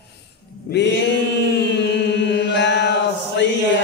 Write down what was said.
Bin nasiyah.